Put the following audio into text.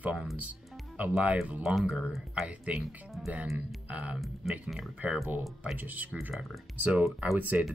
Phones alive longer, I think, than making it repairable by just a screwdriver. So I would say the